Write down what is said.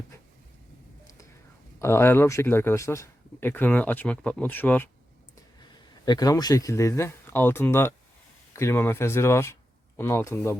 Ayarlar bu şekilde arkadaşlar. Ekranı açma kapatma tuşu var. Ekran bu şekildeydi. Altında klima menfezleri var. Onun altında.